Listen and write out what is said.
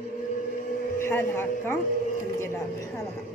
بحال هكا، كنديرها بحال هكا.